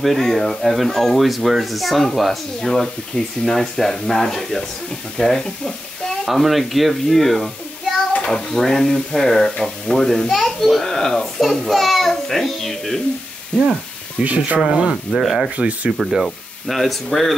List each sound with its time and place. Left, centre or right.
0.0 s speech: centre
6.2 s a child's voice: centre
10.8 s a child's voice: centre
14.2 s speech: right
14.6 s speech: centre
15.5 s speech: right
16.0 s speech: centre